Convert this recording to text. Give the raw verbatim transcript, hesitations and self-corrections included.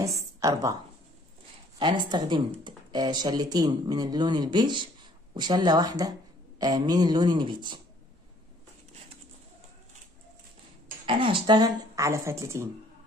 أربعة. أنا استخدمت شلتين من اللون البيج وشلة واحدة من اللون النبيتي. أنا هشتغل على فتلتين.